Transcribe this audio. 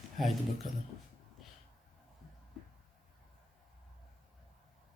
Haydi bakalım.